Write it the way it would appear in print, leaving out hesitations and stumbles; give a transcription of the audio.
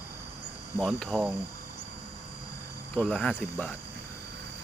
หมอนทอง ต้นละ50 บาท